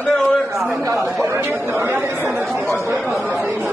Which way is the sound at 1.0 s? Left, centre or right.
Right.